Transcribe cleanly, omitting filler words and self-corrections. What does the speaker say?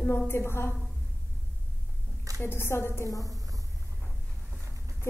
Me manquent tes bras, la douceur de tes mains. Tes